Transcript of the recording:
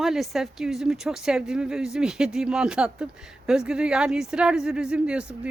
Maalesef ki üzümü çok sevdiğimi ve üzümü yediğimi anlattım. Özgür yani ısrar üzüm üzüm diyorsun diyor.